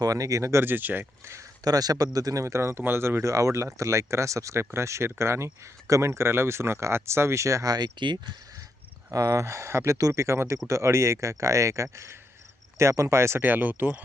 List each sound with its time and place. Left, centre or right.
0.0 s speech: right
0.6 s speech: right
1.2 s speech: right
1.6 s speech: right
3.2 s speech: right
8.0 s speech: right
9.1 s speech: right
13.4 s speech: right